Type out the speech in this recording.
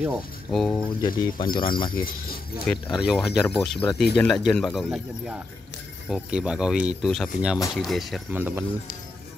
Oh, jadi Pancoran Mas guys. Pet Aryo Hajar Bos. Berarti jen lak jen Pak Kawi. Ya. Oke Pak Kawi, itu sapinya masih deser teman-teman.